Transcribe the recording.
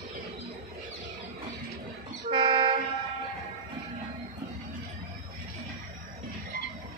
(no speech)